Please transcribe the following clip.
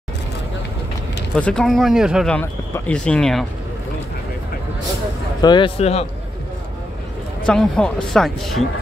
我是刚刚列车长的111年了。12月4号，彰化善行。